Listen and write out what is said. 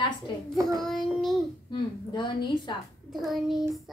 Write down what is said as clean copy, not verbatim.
Last आहे. धनी. धनी सा. धनी.